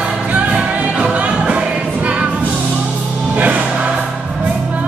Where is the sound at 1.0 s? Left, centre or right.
Right.